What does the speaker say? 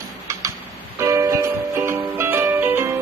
(no speech)